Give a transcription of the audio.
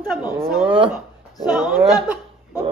Tá bom, só um tá bom. Só um tá bom.